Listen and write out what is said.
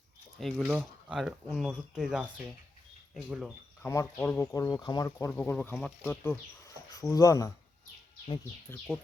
এইগুলো আর অন্য ওষুধ তো এই যে আছে, এগুলো খামার করব করব, খামার করব করব, খামার তো এত সোজা না নাকি?